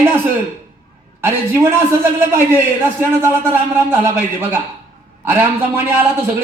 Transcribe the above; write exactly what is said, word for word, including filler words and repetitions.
असेल. अरे जीवन असं जगलं पाहिजे, रस्त्यानं झाला तर राम राम झाला पाहिजे. बघा, अरे आमचा माने आला तर सगळे.